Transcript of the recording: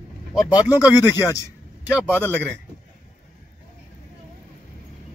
और बादलों का व्यू देखिए, आज क्या बादल लग रहे हैं।